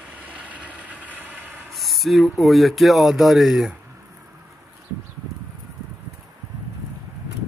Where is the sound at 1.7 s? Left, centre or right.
Centre.